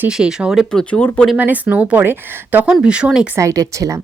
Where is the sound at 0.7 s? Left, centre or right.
Centre.